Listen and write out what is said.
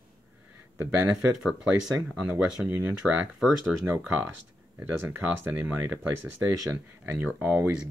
The benefit for placing on the Western Union track, first, there's no cost. It doesn't cost any money to place a station, and you're always